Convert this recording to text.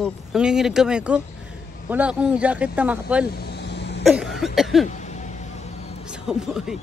Nanginginig kamay ko. Wala akong jacket na makapal. Samoy.